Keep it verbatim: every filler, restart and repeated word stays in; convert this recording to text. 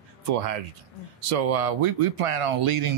for hydrogen. So uh, we, we plan on leading.